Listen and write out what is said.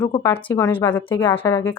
পারছি গণেশ বাজার থেকে আসার আগে।